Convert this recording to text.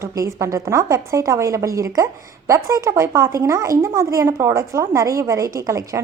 Place பண்ணுறதுனா website available இருக்குது. வெப்சைட்டில் போய் பார்த்தீங்கன்னா இந்த மாதிரியான ப்ராடக்ட்ஸ்லாம் நிறைய வெரைட்டி கலெக்ஷன்.